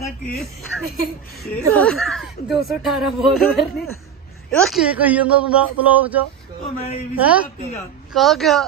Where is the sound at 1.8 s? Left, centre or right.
Centre.